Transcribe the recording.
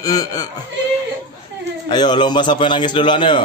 Ayo lomba siapa yang nangis duluan ayo.